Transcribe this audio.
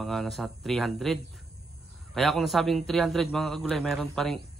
Mga nasa 300. Kaya ako nasabing 300 mga kagulay, meron pa rin.